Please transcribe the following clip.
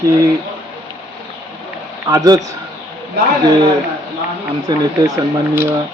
की आजच जे आमचे नेते सन्माननीय.